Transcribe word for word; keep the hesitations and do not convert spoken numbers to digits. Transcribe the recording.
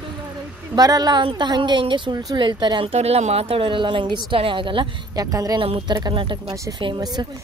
ಬರಲ್ಲ ಅಂತ ಹಾಗೆ ಹಿಂಗೆ ಸುಳ್ಳು ಸುಳ್ಳು ಹೇಳ್ತಾರೆ. ಅಂಥವರೆಲ್ಲ ಮಾತಾಡೋರೆಲ್ಲ ನಂಗೆ ಇಷ್ಟನೇ ಆಗಲ್ಲ. ಯಾಕಂದರೆ ನಮ್ಮ ಉತ್ತರ ಕರ್ನಾಟಕ ಭಾಷೆ ಫೇಮಸ್.